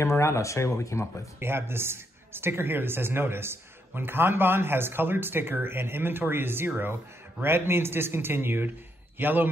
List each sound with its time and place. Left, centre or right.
0.0 s speech: left
1.4 s a man's voice: right